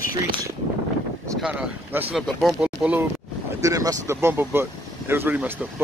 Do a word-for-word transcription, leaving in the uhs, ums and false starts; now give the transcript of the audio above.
Streets. It's kind of messing up the bumper a little bit. I didn't mess up the bumper, but it was really messed up.